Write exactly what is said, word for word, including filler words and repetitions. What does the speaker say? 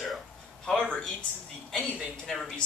However, e to the anything can never be